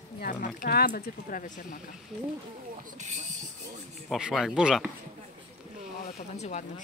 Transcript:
Jarmak. A, będzie poprawiać jarmaka. Poszła jak burza. Ale to będzie ładne.